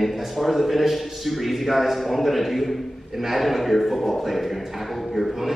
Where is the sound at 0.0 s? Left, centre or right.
Centre.